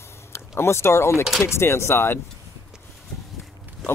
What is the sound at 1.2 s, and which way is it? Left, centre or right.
Speech, centre.